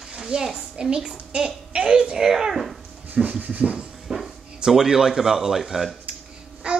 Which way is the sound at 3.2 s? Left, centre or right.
Right.